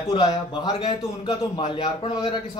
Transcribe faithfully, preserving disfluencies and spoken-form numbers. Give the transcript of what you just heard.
आया, बाहर गए तो उनका तो माल्यार्पण वगैरह के साथ।